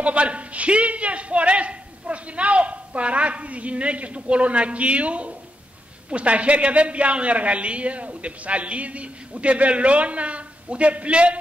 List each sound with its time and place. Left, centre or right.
0.0 s a man's voice: right